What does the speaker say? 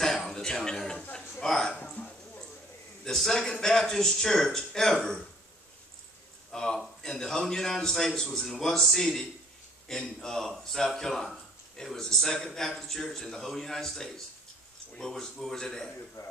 The town area. All right. The second Baptist church ever in the whole United States was in what city in South Carolina? It was the second Baptist church in the whole United States. Where was it at?